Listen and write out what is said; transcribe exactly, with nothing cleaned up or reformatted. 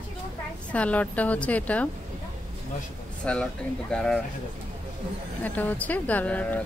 সালোয়ারটা হচ্ছে এটা, সালোয়ারটা কিন্তু গারারা, এটা হচ্ছে গারারা।